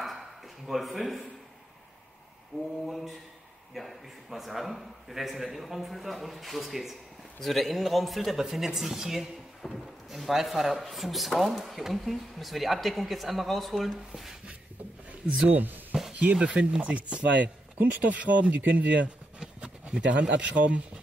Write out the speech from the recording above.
Golf 5. Und ja, ich würde mal sagen, wir wechseln den Innenraumfilter und los geht's. So, der Innenraumfilter befindet sich hier im Beifahrerfußraum. Hier unten müssen wir die Abdeckung jetzt einmal rausholen. So, hier befinden sich zwei Kunststoffschrauben, die können wir mit der Hand abschrauben.